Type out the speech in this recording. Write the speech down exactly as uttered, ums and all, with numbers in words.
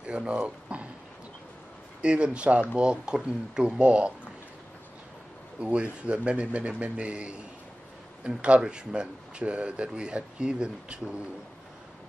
You know, even Samoa couldn't do more with the many, many, many encouragement uh, that we had given to.